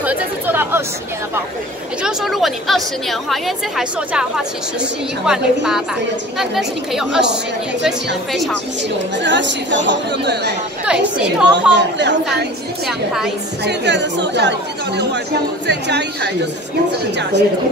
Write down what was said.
可是这次做到20年的保固，也就是说，如果你20年的话，因为这台售价的话，其实是10800，但是你可以用20年，所以其实非常便宜。是它洗脱烘就对了。对，洗脱烘两台一起。现在的售价已经到6万多，再加一台就是这个价钱。